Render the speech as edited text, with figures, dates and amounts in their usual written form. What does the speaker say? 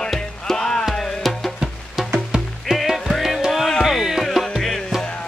Everyone here is.